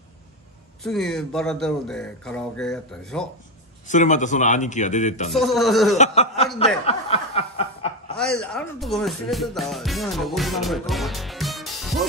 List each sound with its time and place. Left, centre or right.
0.8 s speech: centre
3.8 s a man's voice: centre
5.3 s speech: centre
5.9 s speech: centre
6.9 s snicker: centre
8.2 s speech: centre